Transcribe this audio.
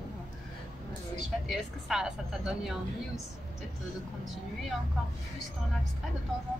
C'est chouette. Et est-ce que ça t'a donné envie aussi peut-être de continuer encore plus dans l'abstrait de temps en